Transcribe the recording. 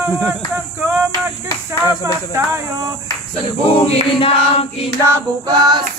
At ako magkasama tayo. Salubungin ang kinabukasan.